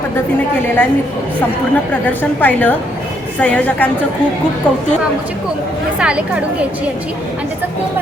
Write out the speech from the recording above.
पद्धतीने केलेलं आहे. मी संपूर्ण प्रदर्शन पाहिलं. संयोजकांचं खूप खूप कौतुक. बांबूचे कोंब हे साले काढून घ्यायची याची आणि त्याचा कोंब.